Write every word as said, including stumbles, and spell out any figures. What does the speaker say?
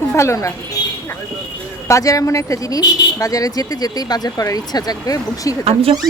খুব ভালো না। বাজার এমন একটা জিনিস, বাজারে যেতে যেতেই বাজার করার ইচ্ছা জাগবে এবং শিখে যাবে। আমি যখন।